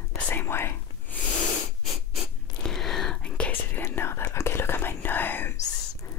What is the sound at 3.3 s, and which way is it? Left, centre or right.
Whispering, left.